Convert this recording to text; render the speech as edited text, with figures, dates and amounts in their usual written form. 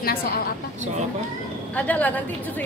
Nah, soal apa? Soal apa? Ada lah nanti.